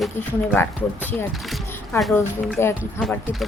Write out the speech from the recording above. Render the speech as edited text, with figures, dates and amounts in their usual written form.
দেখে শুনে বার করছি আর কি। আর রোজ দিন তো একই খাবার খেতে।